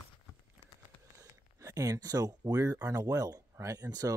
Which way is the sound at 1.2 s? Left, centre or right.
Right.